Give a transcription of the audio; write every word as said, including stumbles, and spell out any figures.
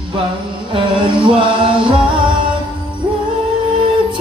บังเอิญว่ารัก